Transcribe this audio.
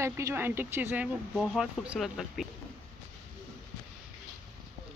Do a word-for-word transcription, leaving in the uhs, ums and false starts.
Type की जो antique चीज़ें हैं वो बहुत खूबसूरत लगती हैं।